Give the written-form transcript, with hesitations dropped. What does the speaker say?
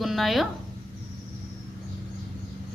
ఉన్నాయో.